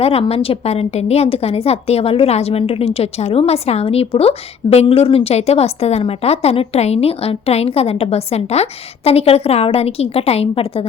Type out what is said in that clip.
రమ్మని చెప్పారంటండి. అందుకనేసి అత్తయ్య వాళ్ళు రాజమండ్రి నుంచి వచ్చారు. మా శ్రావణి ఇప్పుడు బెంగళూరు నుంచి అయితే వస్తుంది అనమాట. తను ట్రైన్ కాదంట, బస్సు అంట. తను ఇక్కడికి రావడానికి ఇంకా టైం పడుతుంది.